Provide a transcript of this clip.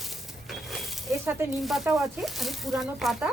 এর সাথে নিম পাতাও আছে, আমি পুরানো পাতা।